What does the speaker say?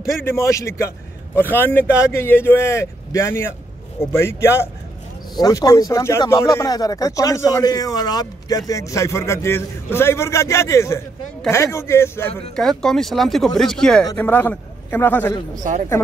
फिर डिमोश लिखा और खान ने कहा कि ये जो है बयानिया, ओ भाई क्या उसके ऊपर का मामला बनाया जा रहा है, चढ़ दौड़े हैं और आप कहते हैं साइफर का केस, तो साइफर का क्या केस है? कोई केस साइफर? कौमी सलामती को ब्रिज किया है इमरान खान।